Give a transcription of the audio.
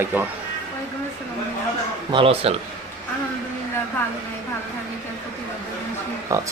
আলাইকুম। ওয়ালাইকুম আসসালাম ভাইয়া। ভালো আছেন? আলহামদুলিল্লাহ ভালো নাই, ভালো থাকলে কি আর প্রতিবেদন আসি? আচ্ছা।